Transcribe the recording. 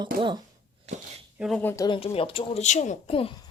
같고요. 이런 것들은 좀 옆쪽으로 치워놓고.